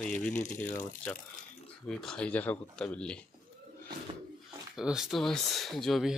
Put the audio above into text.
ये भी नहीं दिखेगा बच्चा, क्योंकि खाई जाएगा कुत्ता बिल्ली। तो दोस्तों बस जो भी है।